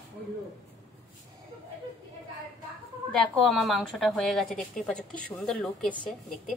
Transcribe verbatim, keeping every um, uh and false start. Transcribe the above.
দেখো আমার মাংসটা হয়ে গেছে, দেখতেই পাচ্ছ কি সুন্দর লুক এসছে, দেখতেই।